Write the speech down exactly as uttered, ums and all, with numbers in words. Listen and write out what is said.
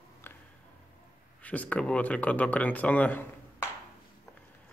Wszystko było tylko dokręcone.